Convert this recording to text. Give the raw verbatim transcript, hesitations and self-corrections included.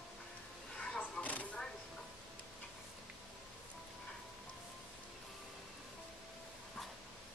Раз вам не нравится.